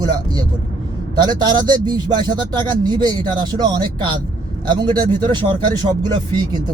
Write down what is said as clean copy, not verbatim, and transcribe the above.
ইয়ে করি। তাহলে তারা যে 20-22 হাজার টাকা নিবে, এটার আসলে অনেক কাজ এবং এটার ভিতরে সরকারি সবগুলো ফি কিন্তু।